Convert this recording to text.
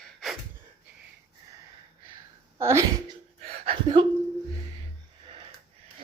Ay.